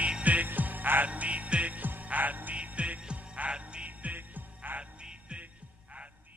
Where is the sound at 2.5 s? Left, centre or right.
Right.